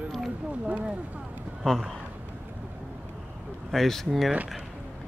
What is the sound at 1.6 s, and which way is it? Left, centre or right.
Speech, centre.